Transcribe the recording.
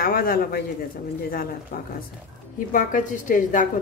आवाज आला पाहिजे त्याचा, म्हणजे झाला पाक असा. ही पाकाची स्टेज दाखवते.